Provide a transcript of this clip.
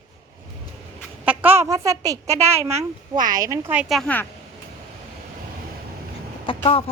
ตะกร้อพลาสติกก็ได้มั้งหวายมันค่อยจะหัก ตะกร้อพลา